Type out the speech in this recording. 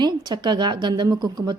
చక్కగా గంధము కుంకుమ.